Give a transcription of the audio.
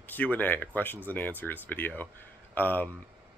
Q&A, a questions and answers video.